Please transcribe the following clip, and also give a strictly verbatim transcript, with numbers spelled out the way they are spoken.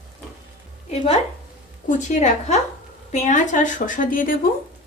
এবার কুচিয়ে রাখা পেঁয়াজ আর শসা দিয়ে দেব।